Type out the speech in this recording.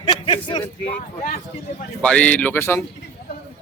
373842। বাড়ির লোকেশন?